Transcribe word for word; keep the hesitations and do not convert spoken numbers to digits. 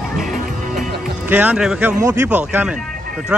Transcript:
Okay, Andre, we have more people coming to try.